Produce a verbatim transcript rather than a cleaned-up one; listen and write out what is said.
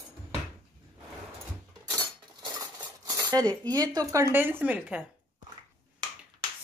अरे ये तो कंडेंस मिल्क है।